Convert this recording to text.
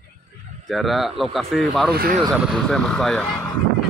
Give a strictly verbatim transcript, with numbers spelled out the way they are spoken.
Jarak lokasi warung sini sahabat bonsai maksud saya.